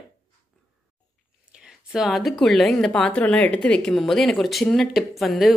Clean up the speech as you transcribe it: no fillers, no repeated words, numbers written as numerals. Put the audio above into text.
So அதுக்குள்ளே இந்த பாத்திரம்லாம் எடுத்து வைக்கும்போது எனக்கு ஒரு சின்ன டிப் வந்து.